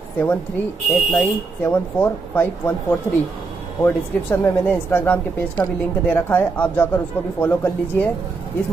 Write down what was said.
7389745143। और डिस्क्रिप्शन में मैंने इंस्टाग्राम के पेज का भी लिंक दे रखा है, आप जाकर उसको भी फॉलो कर लीजिए। इस